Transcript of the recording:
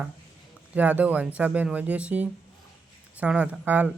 Jadav Hansaben Vajesinh Sanand. હાલ.